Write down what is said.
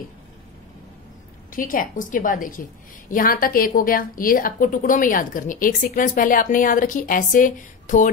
ठीक है, उसके बाद देखिए यहां तक एक हो गया, ये आपको टुकड़ों में याद करनी है। एक सीक्वेंस पहले आपने याद रखी, ऐसे थोड़ी।